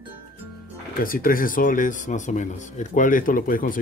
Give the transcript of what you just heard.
Casi 13 soles más o menos. El cual esto lo puedes conseguir.